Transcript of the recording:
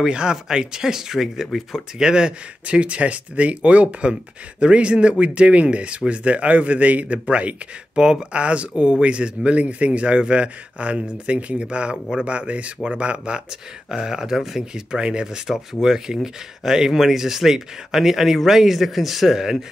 We have a test rig that we've put together to test the oil pump. The reason that we're doing this was that over the break, Bob, as always, is mulling things over and thinking about what about this, what about that. I don't think his brain ever stops working, even when he's asleep. And he raised a concern.